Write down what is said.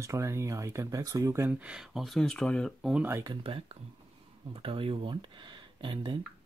Install any icon pack, so you can also install your own icon pack, whatever you want, and then.